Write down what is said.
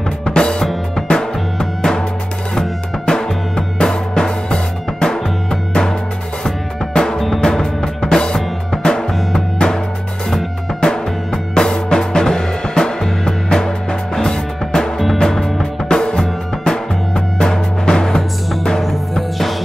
It's unprofessional.